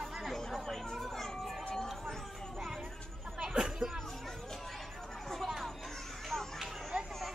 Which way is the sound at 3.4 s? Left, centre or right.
Centre.